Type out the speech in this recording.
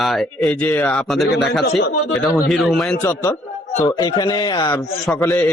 এই যে আপনাদেরকে দেখাচ্ছি, এটা হিরো হুমায়ুন চত্বর। তো এখানে সকলে।